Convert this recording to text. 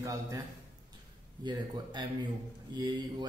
निकालते हैं। ये देखो MU, ये वो।